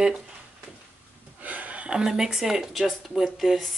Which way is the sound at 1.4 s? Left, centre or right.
Right.